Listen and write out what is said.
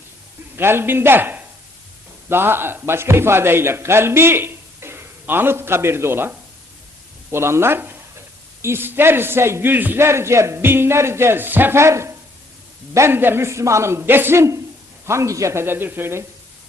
Kalbinde, daha başka ifadeyle kalbi anıt kabirde olanlar isterse yüzlerce, binlerce sefer ben de Müslümanım desin, hangi cephededir söyleyin?